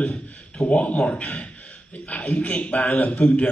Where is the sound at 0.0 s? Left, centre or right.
Left.